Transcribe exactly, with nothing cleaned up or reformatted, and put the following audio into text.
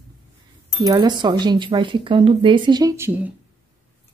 E olha só, gente, vai ficando desse jeitinho.